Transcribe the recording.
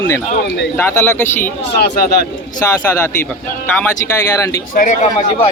देणार. सोडून द्यायची. दाताला कशी? सहा सहा दात. सहा सहा दाती फक्त. कामाची काय गॅरंटी? साऱ्या कामाची.